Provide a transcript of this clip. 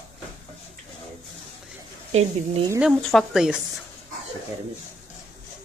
El birliğiyle mutfaktayız. Şekerimiz.